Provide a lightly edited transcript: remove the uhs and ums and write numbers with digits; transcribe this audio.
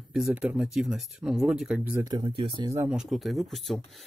Безальтернативность. Ну, вроде как безальтернативность. Я не знаю, может, кто-то и выпустил.